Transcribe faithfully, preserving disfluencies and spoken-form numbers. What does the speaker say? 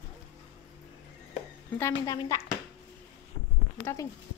Minta, minta, minta. Minta, Ting.